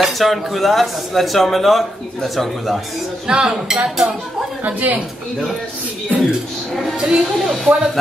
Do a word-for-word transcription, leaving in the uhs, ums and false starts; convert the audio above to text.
Lechon Kulas, lechon manok, lechon Kulas. No, plato. Ajing.